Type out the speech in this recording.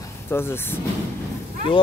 Entonces, yo voy